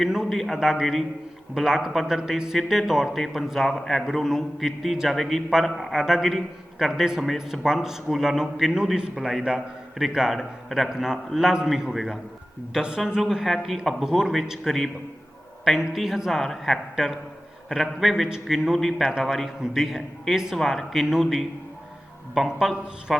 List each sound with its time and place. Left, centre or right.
0.0 s a man's voice: centre
12.7 s a man's voice: centre
16.3 s a man's voice: centre
16.9 s a man's voice: centre
20.6 s a man's voice: centre